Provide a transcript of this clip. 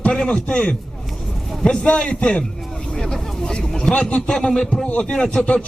Перемогти. Ви знаєте, 2 дні тому ми 11.